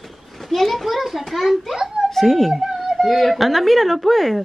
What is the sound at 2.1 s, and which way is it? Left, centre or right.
Speech, centre.